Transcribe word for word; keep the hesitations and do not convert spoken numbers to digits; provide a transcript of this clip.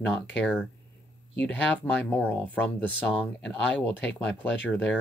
Not care. You'd have my moral from the song, and I will take my pleasure there.